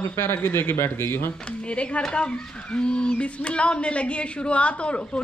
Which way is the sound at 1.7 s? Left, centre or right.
Left.